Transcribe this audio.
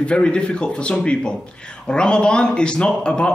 Very difficult for some people. Ramadan is not about